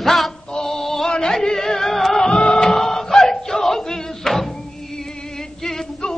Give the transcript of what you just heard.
사또 내려갈 적이 성이.